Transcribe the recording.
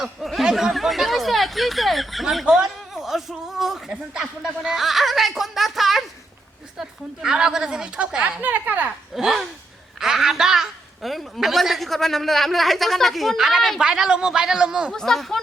এই তোমার ফোনটা কি হইছে? কি হইছে? তোমার ফোন অসুখ। দেখুন তার ফোনটা কোনে? আরে কোন দাতান? উস্তাদ ফোন তো আমরা কোনো জিনিস ঠকে। আপনারা কারা? আমরা মোবাইলটা কি করবেন আপনারা? আপনারা হাই জায়গা নাকি? আর আমি বাইরে লমু, বাইরে লমু। উস্তাদ ফোন।